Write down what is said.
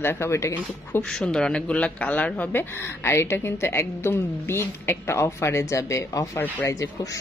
দেখাবো, এটা কিন্তু খুব সুন্দর, অনেকগুলা কালার হবে। আর এটা কিন্তু একদম বিগ একটা অফারে যাবে, অফার প্রাইজে খুব।